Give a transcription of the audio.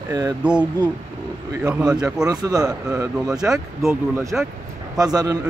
Dolgu yapılacak. Orası da dolacak, doldurulacak. Pazarın